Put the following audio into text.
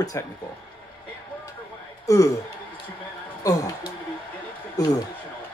Technical. Ugh. Ugh. Ugh.